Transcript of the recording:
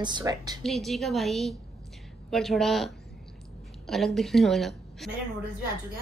Sweat. लीची का भाई, पर थोड़ा अलग दिखने वाला। मेरे नूडल्स भी आ चुके हैं।